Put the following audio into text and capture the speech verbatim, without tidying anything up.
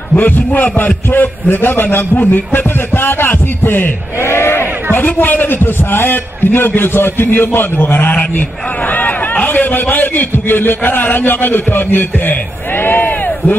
Mheshimiwa Barchok ne gavana nguni kotesetai kasit. Kakibwone kityo saet kinyon kesochin emoni kokararanit. Ak keboiboekitu kele kararan yon kanyo chomyet.